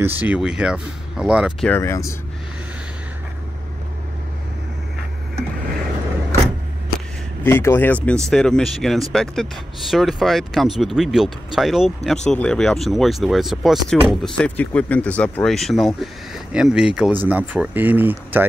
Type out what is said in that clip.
You can see we have a lot of caravans. Vehicle has been state of Michigan inspected, certified, comes with rebuilt title. Absolutely every option works the way it's supposed to. All the safety equipment is operational and vehicle isn't up for any type.